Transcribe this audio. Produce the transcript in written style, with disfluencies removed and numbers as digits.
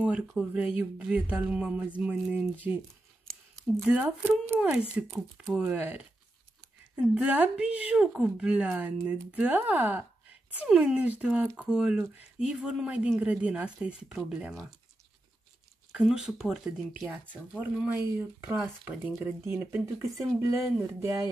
Morcov vrea iubita lui mama să mănânce. Da, frumoasă cu păr. Da, biju cu blană, da. Ce mănânci tu acolo? Ei vor numai din grădină, asta este problema. Că nu suportă din piață, vor numai proaspăt din grădină, pentru că sunt blănuri de aia.